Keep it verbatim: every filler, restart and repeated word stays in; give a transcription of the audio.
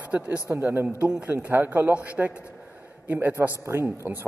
Ist und in einem dunklen Kerkerloch steckt, ihm etwas bringt, und zwar